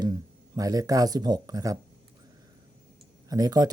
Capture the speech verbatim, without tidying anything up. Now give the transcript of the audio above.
หมายเลข เก้าสิบหก นะครับ อันนี้ก็